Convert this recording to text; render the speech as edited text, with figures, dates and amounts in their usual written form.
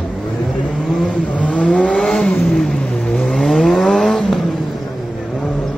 (no speech)